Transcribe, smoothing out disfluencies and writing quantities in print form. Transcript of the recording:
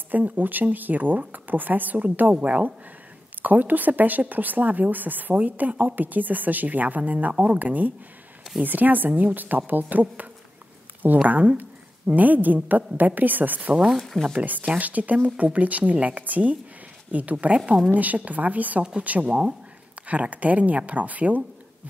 Учен хирург професор Доуел, който се беше прославил със своите опити за съживяване на органи, изрязани от топъл труп. Лоран не един път бе присъствала на блестящите му публични лекции и добре помнеше това високо чело, характерния профил,